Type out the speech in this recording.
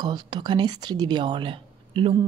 Raccolto canestri di viole lungo.